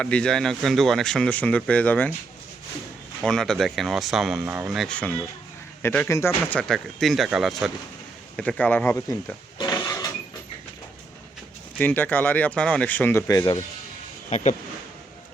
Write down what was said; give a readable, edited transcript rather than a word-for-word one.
Design কিন্তু অনেক সুন্দর সুন্দর পেয়ে যাবেন। ওড়নাটা দেখেন, অসাম ওড়না, অনেক সুন্দর। এটা কিন্তু আপনার চারটা, তিনটা কালার, সরি, এটা কালার হবে তিনটা। তিনটা কালারই আপনারা অনেক সুন্দর পেয়ে যাবেন। একটা।